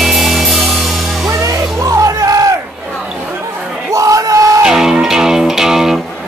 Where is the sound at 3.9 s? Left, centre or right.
Right.